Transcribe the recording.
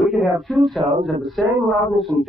We can have two sounds of the same loudness and